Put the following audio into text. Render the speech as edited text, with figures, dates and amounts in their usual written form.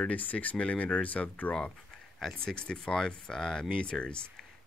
36 millimeters of drop at 65 meters.